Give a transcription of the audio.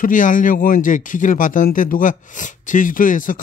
수리하려고 이제 기계를 받았는데 누가 제주도에서.